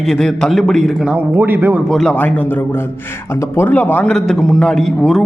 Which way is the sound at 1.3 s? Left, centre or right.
Right.